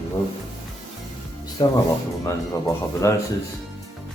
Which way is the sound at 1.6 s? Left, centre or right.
Centre.